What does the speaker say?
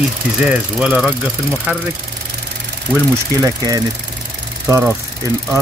اهتزاز ولا رجة في المحرك، والمشكلة كانت طرف الأرض.